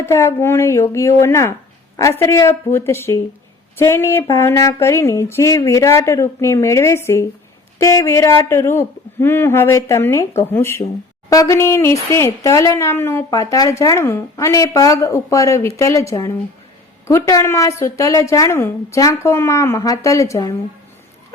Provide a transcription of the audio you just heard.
બધા ગુણ યોગીઓના આશ્રયભૂત છે. જેની ભાવના કરીને જીવ વિરાટ રૂપને મેળવે છે, તે વિરાટ રૂપ હું હવે તમને કહું છું. પગની નીચે તલ નામનું પાતાળ જાણવું અને પગ ઉપર વિતલ જાણવું. ઘૂંટણમાં સુતલ જાણવું, ઝાંખોમાં મહાતલ જાણવું.